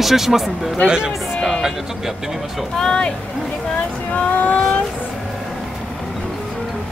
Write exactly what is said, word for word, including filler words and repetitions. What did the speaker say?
習しますんで。大丈夫ですか。はい、じゃあちょっとやってみましょう。はい、お願いします。